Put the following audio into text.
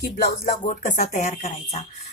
की ब्लाऊजला गोट कसा तयार करायचा.